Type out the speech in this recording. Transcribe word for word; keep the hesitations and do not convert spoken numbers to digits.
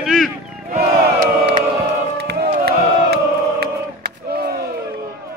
Nu.